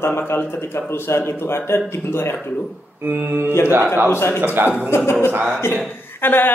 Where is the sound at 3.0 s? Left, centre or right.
Right.